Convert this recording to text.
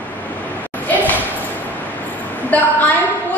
If the iron